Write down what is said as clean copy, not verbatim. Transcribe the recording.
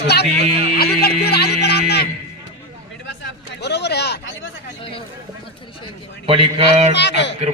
बरोबर आहे. पलीकड.